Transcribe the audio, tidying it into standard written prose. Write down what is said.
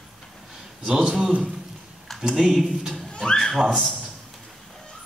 Those who believed and trust.